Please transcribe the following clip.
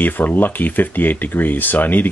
If we're lucky, 58 degrees. So I need to